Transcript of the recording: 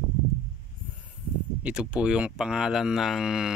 Ito po yung pangalan ng